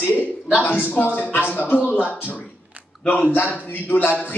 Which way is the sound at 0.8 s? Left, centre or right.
Left.